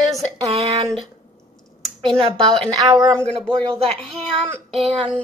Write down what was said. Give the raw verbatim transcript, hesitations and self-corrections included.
And in about an hour, I'm gonna boil that ham and